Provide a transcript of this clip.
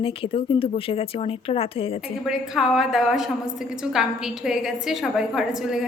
খেতেও কিন্তু বসে গেছি, অনেকটা রাত হয়ে গেছে। একেবারে খাওয়া দাওয়া সমস্ত কিছু কমপ্লিট হয়ে গেছে, সবাই ঘরে চলে গেছে।